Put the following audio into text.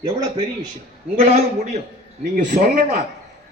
எவ்வளவு பெரிய விஷயம். உங்களால முடியும். நீங்க சொல்லணும்.